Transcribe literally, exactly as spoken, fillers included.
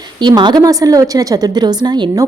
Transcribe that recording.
ఈ మాఘమాసంలో వచ్చిన చతుర్థి రోజున ఎన్నో.